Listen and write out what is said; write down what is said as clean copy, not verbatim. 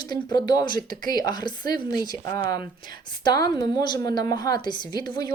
Тиждень продовжить такий агресивний стан, ми можемо намагатись відвоювати.